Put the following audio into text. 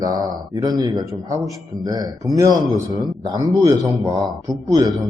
이런 얘기가 좀 하고 싶은데, 분명한 것은 남부 여성과 북부 여성.